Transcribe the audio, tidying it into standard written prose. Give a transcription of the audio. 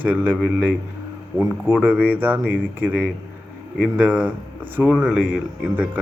செல்லவில்லை, உன் கூடவே தான் இருக்கிறேன். இந்த சூழ்நிலையில் இந்த.